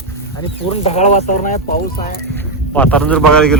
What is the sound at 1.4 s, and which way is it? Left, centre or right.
Speech, left.